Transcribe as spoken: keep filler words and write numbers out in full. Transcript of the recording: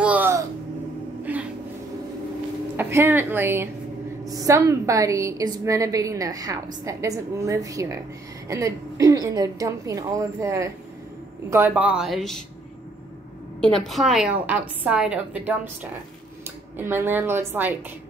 Apparently, somebody is renovating their house that doesn't live here, and they're, and they're dumping all of their garbage in a pile outside of the dumpster. And my landlord's like,